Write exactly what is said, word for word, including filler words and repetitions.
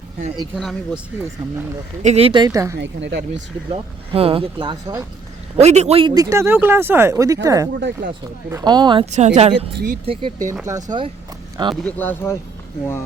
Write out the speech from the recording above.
হ্যাঁ, এখানে আমি বসি, এই সামনে আমার অফিস। এই এইটা এইটা হ্যাঁ, এখানে এটা অ্যাডমিনিস্ট্রেটিভ ব্লক। ওদিকে ক্লাস হয়। ওই দিক ওই দিকটাতেও ক্লাস হয়, ওই দিকটায়? হ্যাঁ, পুরোটাই ক্লাস হয়, পুরোটাই। ও আচ্ছা আচ্ছা। এদিকে থ্রি থেকে টেন ক্লাস হয়, এদিকে ক্লাস হয়।